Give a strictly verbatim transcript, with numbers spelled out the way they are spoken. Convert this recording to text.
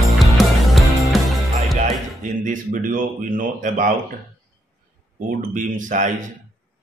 Hi guys, in this video we know about wood beam size.